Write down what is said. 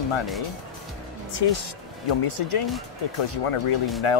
Money, test your messaging because you want to really nail